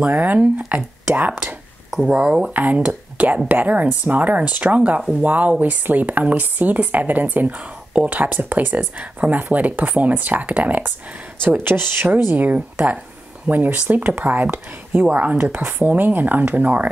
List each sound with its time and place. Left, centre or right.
0.0 s speech: right
2.0 s speech: right
11.4 s speech: right
12.1 s speech: right